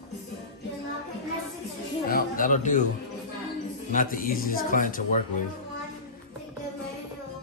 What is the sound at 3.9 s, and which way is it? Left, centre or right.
A man's voice, left.